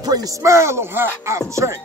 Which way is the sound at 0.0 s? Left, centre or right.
Right.